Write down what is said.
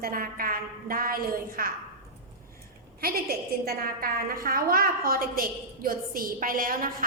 ตนาการได้เลยค่ะ ให้เด็กๆจินตนาการนะคะว่าพอเด็กๆหยดสีไปแล้วนะคะ